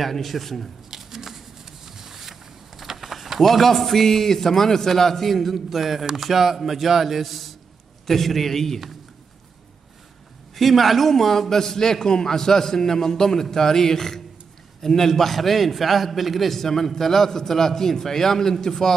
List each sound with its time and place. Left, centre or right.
0.0 s a man's voice: centre
0.9 s a sound: centre
3.0 s a man's voice: centre
10.5 s a man's voice: centre